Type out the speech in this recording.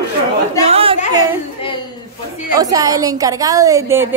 No, que o sea, el encargado de.